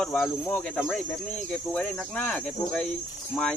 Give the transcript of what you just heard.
ว่าลุงโม่แกทำไรแบบนี้แกปลูกไอ้ได้นักหน้าแกปลูกไอ้ไม้